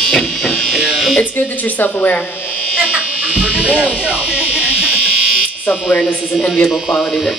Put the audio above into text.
It's good that you're self-aware. Self-awareness is an enviable quality that